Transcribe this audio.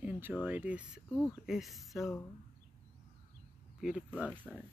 Enjoy this. Ooh, it's so beautiful outside.